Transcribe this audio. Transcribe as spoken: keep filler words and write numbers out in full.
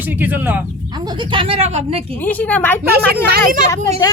কি জন্য? আমগো কি কামের অভাব নাকি? মেশিনে মাইপা মেশিন মালি।